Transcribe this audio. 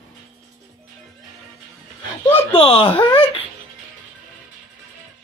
What the heck?